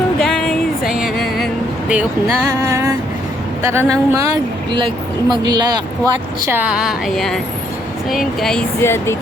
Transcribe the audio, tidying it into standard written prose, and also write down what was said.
Guys, ayan. Day off na. Tara nang maglakwatsa. Ayan. So, ayan guys, dito.